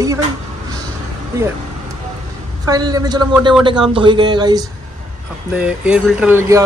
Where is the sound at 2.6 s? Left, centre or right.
Centre.